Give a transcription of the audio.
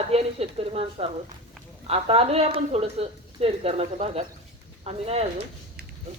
आणि शेतकरी माणसं आहोत. आता आलोय आपण थोडंसं शहरीकरणाच्या भागात, आम्ही नाही अजून, पण.